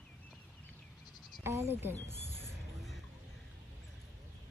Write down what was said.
Elegance.